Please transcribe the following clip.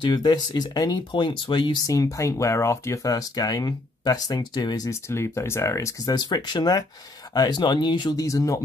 Do with this is any points where you've seen paintware after your first game, best thing to do is to lube those areas because there's friction there. It's not unusual. These are not